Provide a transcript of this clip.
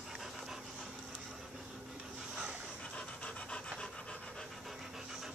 (no speech)